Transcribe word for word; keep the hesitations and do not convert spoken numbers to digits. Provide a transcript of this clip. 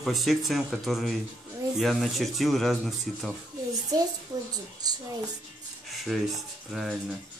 По секциям, которые я начертил, разных цветов. Здесь будет шесть. Шесть, правильно.